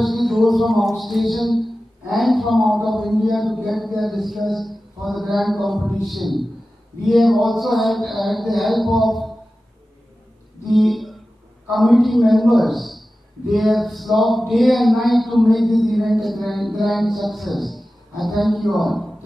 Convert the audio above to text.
Especially those from outstation and from out of India to get their discus for the grand competition. We have also had the help of the committee members. They have slogged day and night to make this event a grand, grand success. I thank you all.